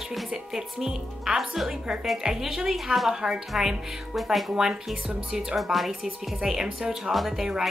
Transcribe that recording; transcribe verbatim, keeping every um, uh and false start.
Because it fits me absolutely perfect. I usually have a hard time with like one-piece swimsuits or bodysuits because I am so tall that they ride